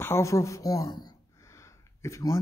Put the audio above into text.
Powerful form. If you want.